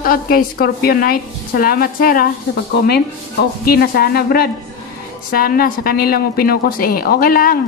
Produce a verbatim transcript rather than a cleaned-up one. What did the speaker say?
Out kay Scorpio Knight. Salamat sir ah, sa pag-comment. Okay na sana, Brad. Sana sa kanila mo pinukos eh. Okay lang.